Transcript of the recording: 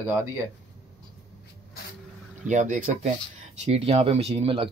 लगा दिया है। ये आप देख सकते हैं शीट यहाँ पे मशीन में लग।